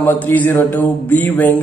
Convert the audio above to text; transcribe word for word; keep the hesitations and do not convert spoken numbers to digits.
Number three zero two B wing.